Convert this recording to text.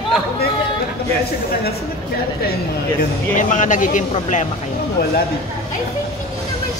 Yes. Meron kayong mga ganun. May mga nagiging problema kayo. Wala din. I think hindi naman.